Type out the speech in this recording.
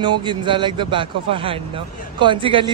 Know Ginza like the back of our hand now. कौन सी गली?